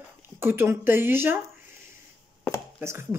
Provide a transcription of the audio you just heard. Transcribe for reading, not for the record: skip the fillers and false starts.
Coton de tige, parce que